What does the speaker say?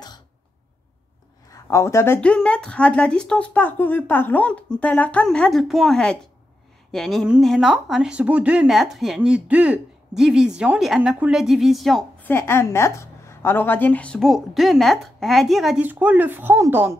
Alors دابا 2 متر، هاد la distance parcourue par l'onde انطلاقا من هاد ال point هادي، يعني من هنا غنحسبو 2 متر، يعني 2 divisions، لأن كل division c'est 1 mètre. Alors غادي نحسبو 2 متر، هادي غادي تكون le front d'onde.